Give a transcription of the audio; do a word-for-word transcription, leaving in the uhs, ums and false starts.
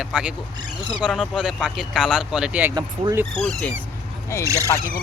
পাখি গোসল করানোর পরে পাখির কালার কোয়ালিটি একদম fully full change. হ্যাঁ, এই যে পাখিগুলো।